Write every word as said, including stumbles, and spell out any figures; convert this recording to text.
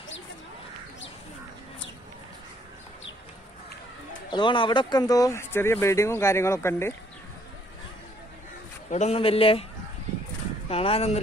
അതുകൊണ്ട് അവിടെ ഒക്കെ എന്തോ ചെറിയ ബിൽഡിങ്ങും കാര്യങ്ങളൊക്കെ ഉണ്ട്. ഇവിടെ ഒന്നും വലിയ കാണാനൊന്നും.